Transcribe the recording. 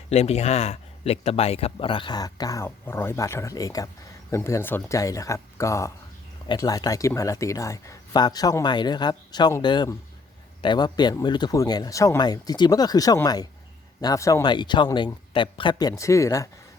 เล่มที่ 5 เหล็กตะไบครับราคา 900 บาทเท่านั้นเองครับ เพื่อนๆสนใจนะครับ ก็ add ไลน์ใต้คลิปหานาตีได้ ฝากช่องใหม่ด้วยครับ ช่องเดิม แต่ว่าเปลี่ยนไม่รู้จะพูดยังไงนะช่องใหม่จริงๆมันก็คือช่องใหม่ นะครับ ช่องใหม่อีกช่องหนึ่งแต่แค่เปลี่ยนชื่อนะ